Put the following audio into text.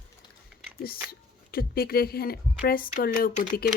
Toothpick রেখে এখানে press করলে উপর দিকে।